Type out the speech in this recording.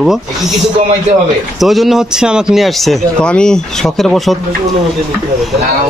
কিছু কমাইতে হবে, তো ওই জন্য হচ্ছে আমাকে নিয়ে আসছে। তো আমি শখের বশত।